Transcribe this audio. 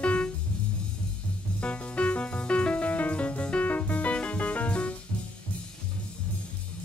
(no speech)